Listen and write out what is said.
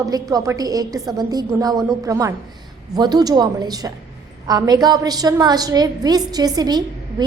Public property act સંબંધી ગુનાઓનું પ્રમાણ વધુ જોવા મળે છે. આ મેગા ઓપરેશનમાં આશરે 20 જેસીબી,